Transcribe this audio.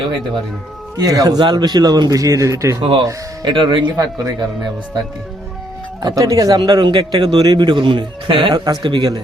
খাইতে পারি না। কি এক অবস্থা। জাল বেশি লবণ বেশি এটা। ও, এটা রোহিঙ্গা ফাঁক করে এই কারণে অবস্থা আর কি। আচ্ছা ঠিক আছে, আমরা রোহিঙ্গা একটাকে দৌড়ে ভিডিও করবো না আজকে বিকালে।